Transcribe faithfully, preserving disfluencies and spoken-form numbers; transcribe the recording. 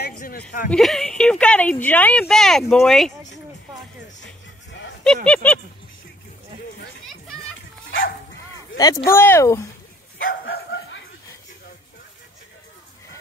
You've got a giant bag, boy. That's blue.